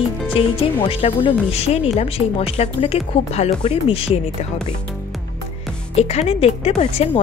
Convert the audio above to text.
যেই যেই মশলাগুলো মিশিয়ে নিলাম সেই মশলাগুলোকে খুব ভালো করে মিশিয়ে নিতে হবে। এখানে দেখতে পাচ্ছেন।